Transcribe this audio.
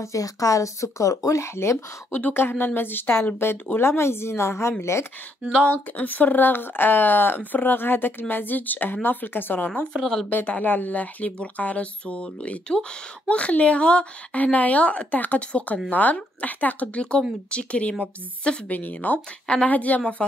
فيه قارص، السكر والحليب. ودوكا هنا المزيج تاع البيض و la maïzena هاملك. Donc نفرغ هذاك المزيج هنا في الكاسرونه، نفرغ البيض على الحليب والقارص et tout، ونخليها هنايا تعقد فوق النار. راح تعقد لكم وتجي كريمة بزاف بنينه. أنا هذه ما.